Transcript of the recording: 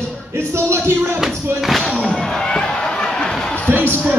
It's the Lucky Rabbit's Foot. Oh. Face first.